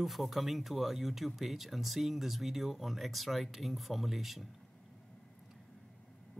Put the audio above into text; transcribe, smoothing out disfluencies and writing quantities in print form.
For coming to our YouTube page and seeing this video on X-Rite ink formulation.